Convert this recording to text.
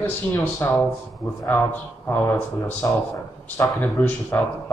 Ever seen yourself without power for your cell phone? Stuck in a bush without the